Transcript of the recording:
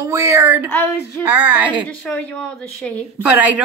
Weird. I was just trying to show you all the shapes. But I